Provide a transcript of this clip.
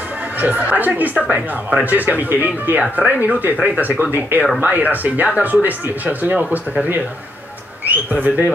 Cioè, Ma c'è chi sta peggio. Francesca Michielin, che a 3 minuti e 30 secondi è ormai rassegnata al suo destino. Cioè, sognavo questa carriera, cioè, prevedeva.